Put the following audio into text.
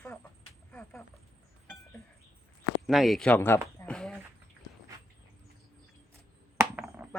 นางเอกช่องครับ ตามงาน